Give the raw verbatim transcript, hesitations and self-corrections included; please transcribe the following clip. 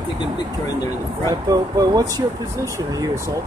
Taking picture in there in the front. Right, but, but what's your position? Are you a soldier?